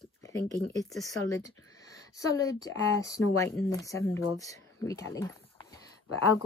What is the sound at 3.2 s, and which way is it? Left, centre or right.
Speech, left.